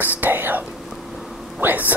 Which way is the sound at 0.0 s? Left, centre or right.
Right.